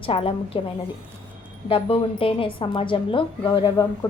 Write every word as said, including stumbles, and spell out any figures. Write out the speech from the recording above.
చాలా ముఖ్యమైనది. డబ్బు ఉంటేనే సమాజంలో గౌరవం.